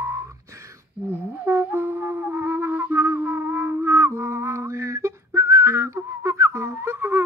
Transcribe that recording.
(no speech)